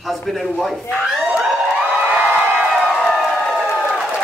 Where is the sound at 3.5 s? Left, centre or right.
Centre.